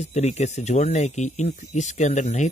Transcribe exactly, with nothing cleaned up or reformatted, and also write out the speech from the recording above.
तरीके से जोड़ने की इन इसके अंदर नहीं।